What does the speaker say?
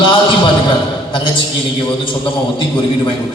எல்லாத்தையும் பார்த்துக்கிறாங்க. தங்கச்சிக்கு இன்னைக்கு வந்து சொந்தமாக ஒத்திக்கு ஒரு வீடு வாங்கி.